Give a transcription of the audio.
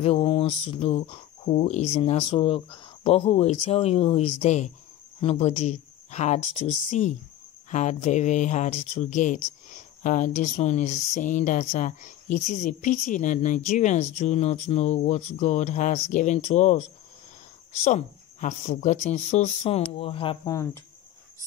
Everyone wants to know who is in Aso Rock, but who will tell you who is there? Nobody. Hard to see, hard, very, very hard to get. This one is saying that it is a pity that Nigerians do not know what God has given to us. Some have forgotten so soon what happened.